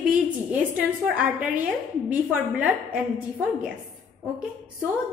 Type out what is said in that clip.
A stands for arterial, B for blood and G for gas. Okay, so